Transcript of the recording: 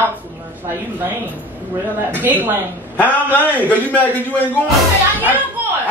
Out too much. Like, you lame. You real life big lame. How I'm lame? Cause you mad cause you ain't going? Okay, I am going.